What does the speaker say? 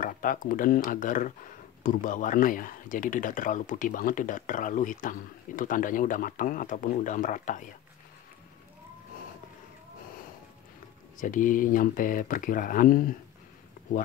Merata, kemudian agar berubah warna ya. Jadi tidak terlalu putih banget, tidak terlalu hitam. Itu tandanya udah matang ataupun udah merata ya. Jadi nyampe perkiraan.